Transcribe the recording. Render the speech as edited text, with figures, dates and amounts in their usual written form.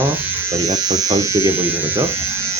머리가 덜 뜨게 보이는 거죠.